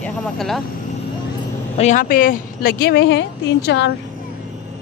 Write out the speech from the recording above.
हमाकला। और यहाँ पे लगे हुए हैं 3-4।